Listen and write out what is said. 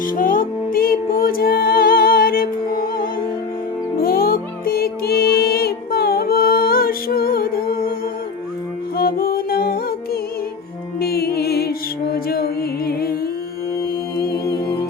শক্তি পূজার ফল ভক্তি কি পাব শুধু, হব নাকি বিশ্বজয়ী?